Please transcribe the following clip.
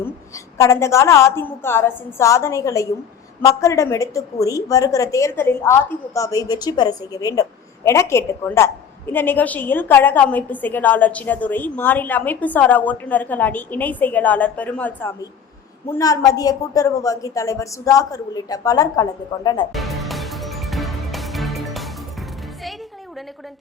கடந்த கால அதிமுக அரசின் சாதனைகளையும் மக்களிடம் எடுத்து கூறி வருகிற தேர்தலில் அதிமுகவை வெற்றி பெற செய்ய வேண்டும் என கேட்டுக்கொண்டார். இந்த நிகழ்ச்சியில் கழக அமைப்பு செயலாளர் சின்னதுரை, மாநில அமைப்பு சாரா ஓட்டுநர்கள் அணி இணை செயலாளர் பெருமாள்சாமி, முன்னாள் மத்திய கூட்டுறவு வங்கி தலைவர் சுதாகர் உள்ளிட்ட பலர் கலந்து கொண்டனர். செய்திகளை உடனுக்குடன்.